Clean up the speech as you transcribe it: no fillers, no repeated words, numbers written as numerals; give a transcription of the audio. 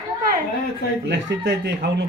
काय? प्लॅस्टिकचं आहे ते, खाऊ नको.